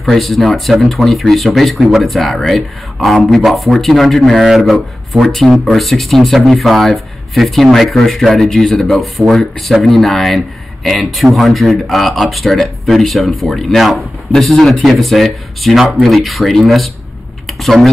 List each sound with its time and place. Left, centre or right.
0.0 s speech: centre